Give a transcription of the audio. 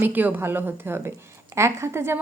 স্বামীকেও ভালো হতে হবে। এক হাতে যেমন।